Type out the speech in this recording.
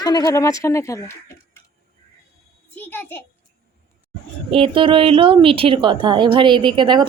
মাঝখানে খেলো, মাঝখানে খেলো। ঠিক আছে। এ তো রইলো মিঠির কথা। এবার এদিকে দেখো।